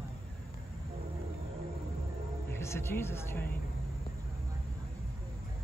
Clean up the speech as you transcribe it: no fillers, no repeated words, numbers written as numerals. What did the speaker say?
There's the Jesus train.